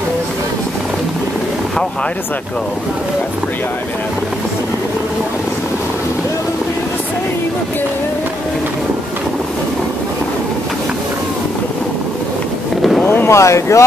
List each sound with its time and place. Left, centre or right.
13.0 s boat: left
13.3 s speech: left